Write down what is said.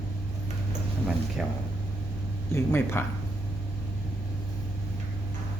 มันแขว หรือไม่ผ่าน